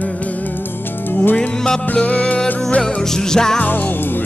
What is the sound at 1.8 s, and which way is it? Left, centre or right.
Music, left.